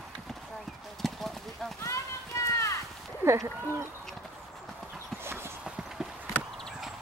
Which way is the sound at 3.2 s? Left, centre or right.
Right.